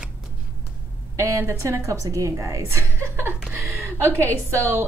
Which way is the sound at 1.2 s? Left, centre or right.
Right.